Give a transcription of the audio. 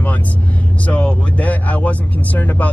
Months. So with that, I wasn't concerned about.